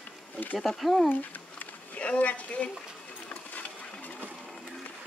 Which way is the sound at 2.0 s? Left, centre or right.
Left.